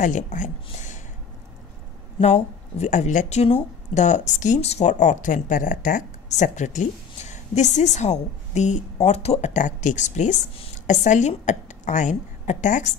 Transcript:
Acylium ion. Now I will let you know the schemes for ortho and para attack separately. This is how the ortho attack takes place. Acylium ion attacks